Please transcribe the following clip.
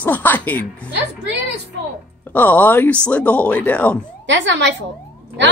Slide. That's Brianna's fault. Oh, you slid the whole way down. That's not my fault.